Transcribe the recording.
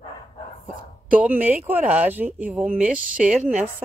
Tomei coragem e vou mexer nessa